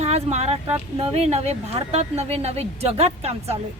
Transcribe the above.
आज महाराष्ट्रात नवे नवे, भारतात नवे नवे, जगात काम चालू आहे.